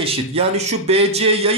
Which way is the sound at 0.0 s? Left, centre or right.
Centre.